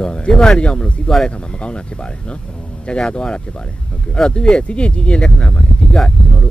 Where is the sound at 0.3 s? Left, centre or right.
Centre.